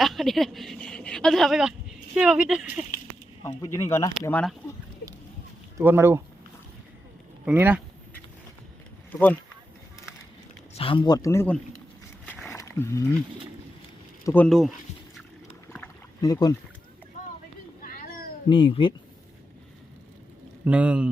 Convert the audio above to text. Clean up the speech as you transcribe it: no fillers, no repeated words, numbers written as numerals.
เดี๋ยว เอาโทรศัพท์ไปก่อนช่วยมาพิษด้วย เอาพิษอยู่นี่ก่อนนะ เดี๋ยวมานะ ทุกคนมาดู ตรงนี้นะ ทุกคน สามขวดตรงนี้ทุกคน อื้อหือ ทุกคนดู นี่ทุกคน นี่พิษ หนึ่ง